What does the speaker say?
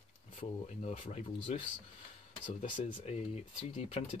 For a Nerf Rival Zeus. So this is a 3D printed